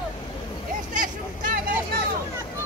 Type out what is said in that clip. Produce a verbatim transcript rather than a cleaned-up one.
Este es un cagallo.